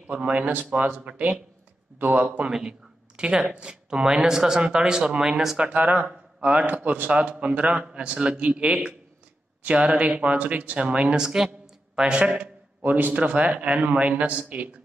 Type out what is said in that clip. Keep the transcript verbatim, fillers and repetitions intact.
और माइनस पाँच बटे दो आपको मिलेगा। ठीक है, तो माइनस का सैंतालीस और माइनस का अठारह, आठ और सात पंद्रह, ऐसे लगी एक, चार और एक पाँच और एक छः, माइनस के पैंसठ, और इस तरफ है एन माइनस एक।